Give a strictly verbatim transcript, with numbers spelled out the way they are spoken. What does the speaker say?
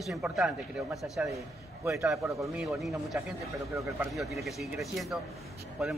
Eso es importante, creo, más allá de, puede estar de acuerdo conmigo, Nino, mucha gente, pero creo que el partido tiene que seguir creciendo. Podemos